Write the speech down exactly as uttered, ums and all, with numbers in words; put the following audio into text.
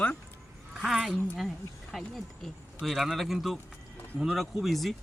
খাই না, খাইয়ে দে। তো এই রান্নাটা কিন্তু বন্ধুরা খুব ইজি।